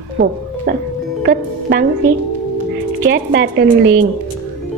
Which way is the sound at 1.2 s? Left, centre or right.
Right.